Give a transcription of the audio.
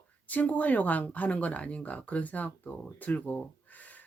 침공하려고 하는 건 아닌가 그런 생각도 들고.